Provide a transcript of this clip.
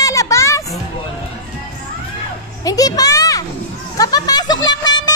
Lalabas! Hindi pa! Kapapasok lang namin!